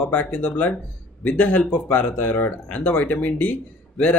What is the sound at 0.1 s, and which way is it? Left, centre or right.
Speech, left.